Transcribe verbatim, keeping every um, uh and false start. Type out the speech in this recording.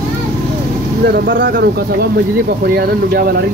نمبر راکړه، نو که سبا مجلې په خوريانن نو بیا به لري.